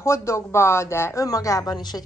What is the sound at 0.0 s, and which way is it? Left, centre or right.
Speech, left.